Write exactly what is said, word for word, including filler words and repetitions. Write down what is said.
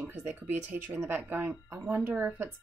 Because there could be a teacher in the back going, I wonder if it's